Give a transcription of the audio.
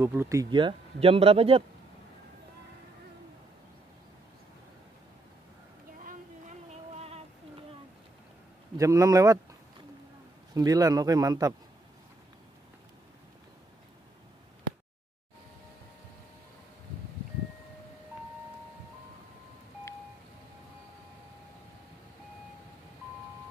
23. Jam berapa, Jat? Jam 6 lewat 9. Jam 6 lewat 9. Oke, mantap.